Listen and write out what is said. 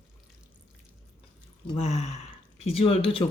와, 비주얼도 좋고.